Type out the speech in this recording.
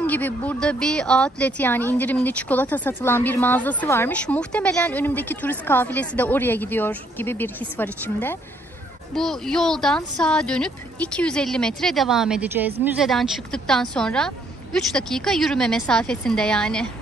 Gibi burada bir outlet, yani indirimli çikolata satılan bir mağazası varmış. Muhtemelen önümdeki turist kafilesi de oraya gidiyor gibi bir his var içimde. Bu yoldan sağa dönüp 250 metre devam edeceğiz. Müzeden çıktıktan sonra 3 dakika yürüme mesafesinde yani.